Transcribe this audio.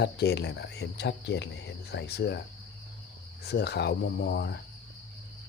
ชัดเจนเลยนะเห็นชัดเจนเลยเห็นใส่เสื้อขาวมอมอนะ